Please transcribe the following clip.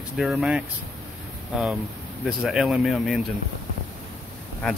Duramax. This is a LMM engine. I